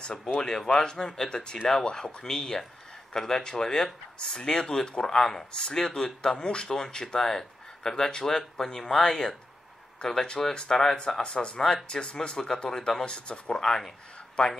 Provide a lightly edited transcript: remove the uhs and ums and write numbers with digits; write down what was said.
Более важным это тилява хукмия, когда человек следует Корану, следует тому, что он читает, когда человек понимает, когда человек старается осознать те смыслы, которые доносятся в Коране, понять.